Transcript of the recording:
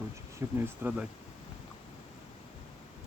Короче, херней страдать.